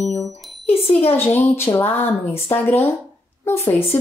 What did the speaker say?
E siga a gente lá no Instagram, no Facebook.